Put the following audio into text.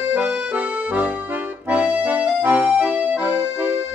(no speech)